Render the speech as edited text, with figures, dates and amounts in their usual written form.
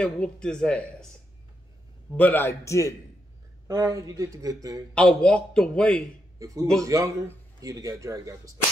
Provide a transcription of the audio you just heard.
Whooped his ass. But I didn't. All right, you did the good thing. I walked away. If we was younger, he'd have got dragged out the store.